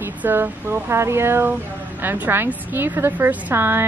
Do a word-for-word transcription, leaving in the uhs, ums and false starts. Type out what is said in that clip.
Pizza little patio. I'm trying ski for the first time.